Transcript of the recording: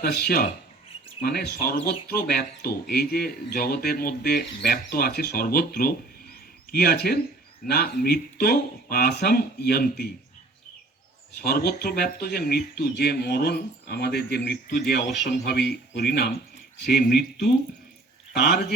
তস্য মানে সর্বত্র ব্যাপ্ত, এই যে জগতের মধ্যে ব্যাপ্ত আছে সর্বত্র, কি আছেন না মৃত্যু পাশম ইয়ন্তি, সর্বত্র ব্যাপ্ত যে মৃত্যু, যে মরণ, আমাদের যে মৃত্যু যে অবশ্যম্ভাবী পরিণাম, সেই মৃত্যু তার যে।